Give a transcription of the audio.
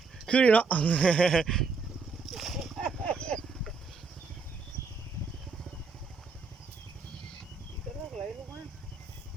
คือดีเนาะ จะเลิกไหลลงมา